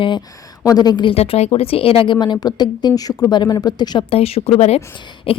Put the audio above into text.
ওদের এই গ্রিলটা ট্রাই করেছি। এর আগে মানে প্রত্যেক দিন শুক্রবারে, মানে প্রত্যেক সপ্তাহে শুক্রবারে।